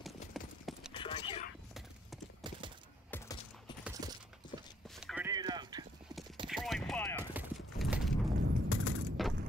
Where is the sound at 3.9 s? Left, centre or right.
Centre.